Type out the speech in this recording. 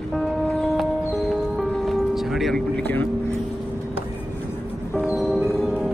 ചാടി ഇറങ്ങിക്കൊണ്ടിരിക്കുകയാണ്.